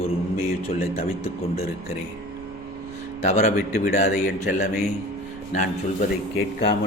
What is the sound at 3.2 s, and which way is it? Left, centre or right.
A man's voice, left.